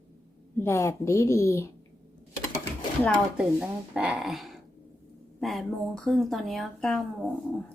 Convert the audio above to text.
แดดดีดีๆเราตื่นตั้งแต่8โมงครึ่งตอนนี้ก็9โมง